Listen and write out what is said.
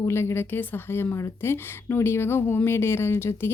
ಕೂಲಾಗಿಡೋಕ್ಕೆ ಸಹಾಯ ಮಾಡುತ್ತೆ. ನೋಡಿ, ಇವಾಗ home made hair oil ಜೊತೆಗೆ.